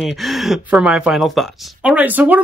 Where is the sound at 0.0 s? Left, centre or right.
Centre.